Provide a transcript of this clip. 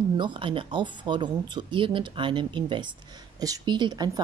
Noch eine Aufforderung zu irgendeinem Invest. Es spiegelt einfach